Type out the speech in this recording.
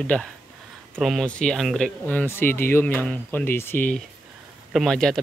Sudah promosi anggrek Oncidium yang kondisi remaja.